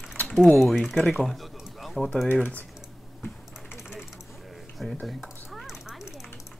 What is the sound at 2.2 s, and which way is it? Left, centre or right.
Speech, left.